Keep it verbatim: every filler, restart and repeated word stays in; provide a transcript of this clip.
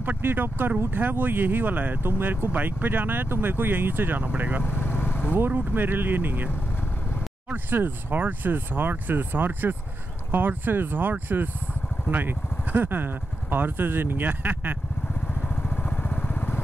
Patni top का root है वो यही वाला है, तो मेरे को बाइक पे जाना है तो मेरे को यहीं से जाना पड़ेगा, वो रूट मेरे लिए नहीं है। Horses horses horses horses horses horses नहीं हॉर्सेस ही नहीं है।